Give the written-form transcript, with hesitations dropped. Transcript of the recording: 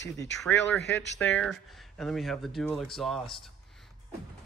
See the trailer hitch there, and then we have the dual exhaust.